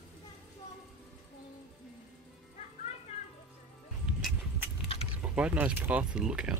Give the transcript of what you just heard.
It's quite a nice path to look out.